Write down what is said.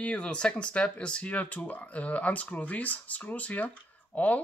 The second step is here to unscrew these screws here all.